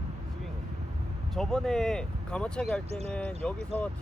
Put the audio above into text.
스윙을. 저번에 감아차기 할 때는 여기서.